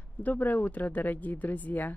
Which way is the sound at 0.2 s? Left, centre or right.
Left.